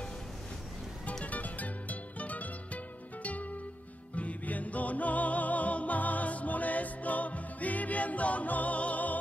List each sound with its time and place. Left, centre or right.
1.2 s music: left